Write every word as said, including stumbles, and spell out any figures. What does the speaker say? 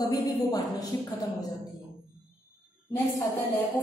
कभी भी वो पार्टनरशिप खत्म हो जाती है। नेक्स्ट आता है लैक ऑफ।